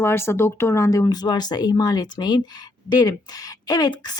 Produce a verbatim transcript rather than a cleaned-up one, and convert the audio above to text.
Varsa, doktor randevunuz varsa ihmal etmeyin derim. Evet, kısa.